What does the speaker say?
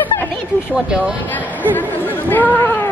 I think it's too short though.